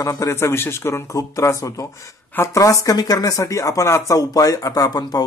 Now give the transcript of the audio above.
तर याचा विशेष करून खूप त्रास होतो. हा त्रास कमी करण्यासाठी आपण आजचा उपाय आता आपण पाहू.